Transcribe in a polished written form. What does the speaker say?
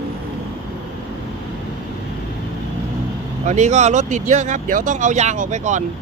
ตอนนี้ก็รถติดเยอะครับ เดี๋ยวต้องเอายางออกไปก่อน